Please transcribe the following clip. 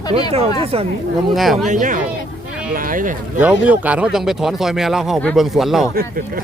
ตัวเจ้าที่สั่น งามๆ ใหญ่ๆหลายเลย เดี๋ยวมีโอกาสเขาจังไปถอนซอยแม่เราเฮาไปเบิ่งสวนเรา